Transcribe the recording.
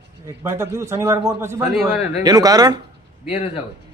એક ભાઈ તો કીધું શનિવાર બોર પછી બંધ હોય. એનું કારણ? બે રજા હોય.